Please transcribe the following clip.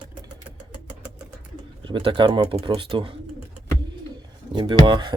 Żeby ta karma po prostu nie była.